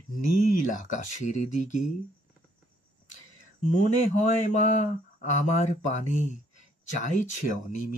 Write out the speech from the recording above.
নীল আকাশের দিকে। মনে হয় মা আমার পানে চাইছে অনিমেষ।